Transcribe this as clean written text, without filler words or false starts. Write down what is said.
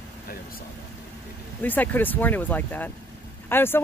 I never saw that. Maybe they did. At least I could have sworn it was like that. I know someone.